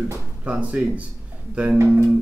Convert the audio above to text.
Plant seeds, then.